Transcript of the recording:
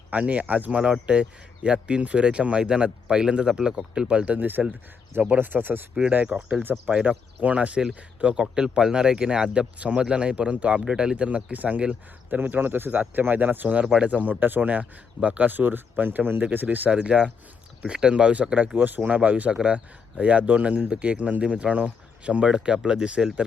आणि आज मला वाटतं या तीन फेऱ्याच्या मैदानात पहिल्यांदाच आपला कॉकटेल पळताना दिसेल. जबरदस्त असा स्पीड आहे. कॉकटेलचा पायरा कोण असेल किंवा कॉकटेल पळणार आहे की नाही अद्याप समजलं नाही, परंतु अपडेट आली तर नक्की सांगेल. तर मित्रांनो, तसेच आजच्या मैदानात सोनारपाड्याचा मोठा सोन्या, बकासूर, पंचम हिंदकेसरी सर्जा, पिस्टन 2211 किंवा सोना 2211 या दोन नंदींपैकी एक नंदी मित्रांनो 100% आपला दिसेल. तर.